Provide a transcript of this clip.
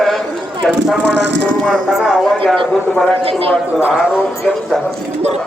ಕೆಲಸ ಮಾಡಕ್ ಶುರು ಮಾಡ್ತಾನ, ಅವಾಗ ಯಾರು ದುಡ್ಡು ಬರಕ್ ಶುರು ಆಗ್ತದ. ಆರೋಗ್ಯ ಧನ ಸಂಪದ.